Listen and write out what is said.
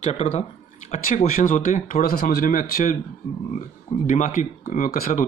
Chapter था, अच्छे questions होते, थोड़ा सा समझने में अच्छे दिमाग की कसरत होती।